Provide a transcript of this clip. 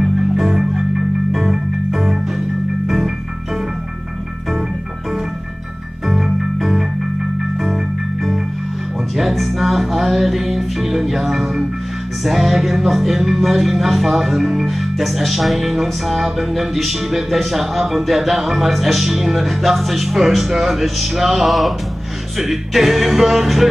Und jetzt nach all den vielen Jahren sägen noch immer die Nachfahren des Erscheinungshabenden die Schiebedächer ab und der damals Erschienene lacht sich fürchterlich schlapp. Sie gehen wirklich.